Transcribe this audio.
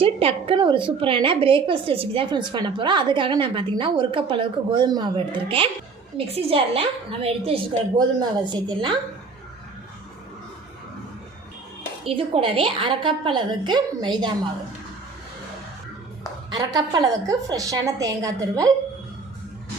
டக்குன்னு ஒரு சூப்பரான பிரேக்ஃபாஸ்ட் ரெசிபி தான் ஃப்ரெண்ட்ஸ் பண்ண போகிறோம். அதுக்காக நான் பார்த்திங்கன்னா ஒரு கப் அளவுக்கு கோதுமை மாவு எடுத்திருக்கேன். மிக்ஸி ஜாரில் நம்ம எடுத்து வச்சுருக்கிற கோதுமை மாவை சேர்த்திடலாம். இது கூடவே அரை கப் அளவுக்கு மைதா மாவு, அரை கப் அளவுக்கு ஃப்ரெஷ்ஷான தேங்காய் துருவல்.